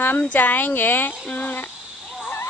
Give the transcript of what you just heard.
हम जाएंगे।